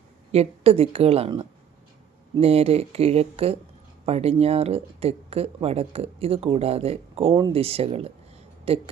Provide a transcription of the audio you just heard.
8 ദിക്കുകളാണ്. നേരെ കിഴക്ക്, പടിഞ്ഞാറ്, തെക്ക്, വടക്ക്. ഇത് കൂടാതെ കോൺ ദിശകൾ. തെക്ക്.